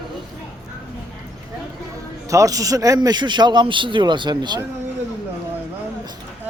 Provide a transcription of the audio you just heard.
Tarsus'un en meşhur şalgamcısı diyorlar senin için. Aynen öyle diyorlar abi. Ben